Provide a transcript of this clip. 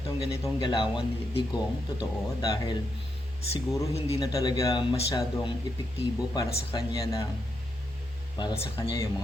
Itong ganitong galawan ni Digong, totoo, dahil siguro hindi na talaga masyadong epektibo para sa kanya yung mga